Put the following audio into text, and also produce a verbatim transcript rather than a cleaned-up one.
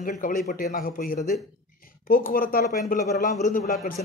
கவலைப்பட்டு என்னாக போகிறது. போக்குவரத்தால் பயன்பெற பெறலாம். விருந்து விழாக்கள்.